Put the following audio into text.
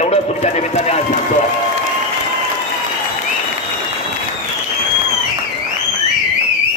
एवढंच तुमच्या निमित्ताने आज सांगतो.